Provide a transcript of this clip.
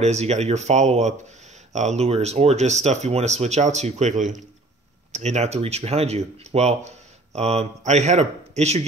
Is you got your follow-up lures or just stuff you want to switch out to quickly and not to reach behind you. Well, I had a issue.